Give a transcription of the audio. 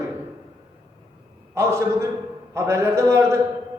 Al işte bugün haberlerde vardı.